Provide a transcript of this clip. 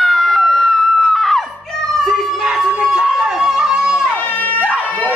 She's matching the colors.